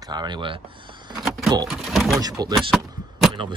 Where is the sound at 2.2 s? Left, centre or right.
Centre.